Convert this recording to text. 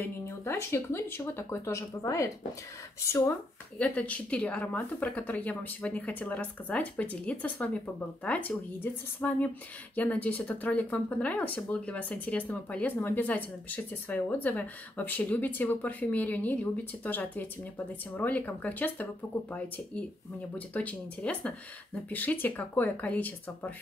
Неудачник, но ничего, такое тоже бывает. Все, это 4 аромата, про которые я вам сегодня хотела рассказать, поделиться с вами, поболтать, увидеться с вами. Я надеюсь, этот ролик вам понравился, был для вас интересным и полезным. Обязательно пишите свои отзывы. Вообще, любите вы парфюмерию, не любите, тоже ответьте мне под этим роликом, как часто вы покупаете. И мне будет очень интересно, напишите, какое количество парфюмов.